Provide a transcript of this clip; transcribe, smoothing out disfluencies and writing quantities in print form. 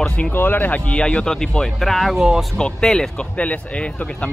Por $5 aquí hay otro tipo de tragos, cócteles, es esto que están